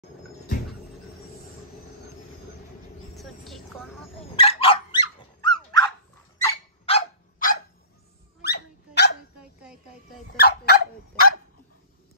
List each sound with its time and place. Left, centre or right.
3.2 s vehicle: centre
4.4 s dog: left
9.4 s a sound: centre
10.3 s fowl: left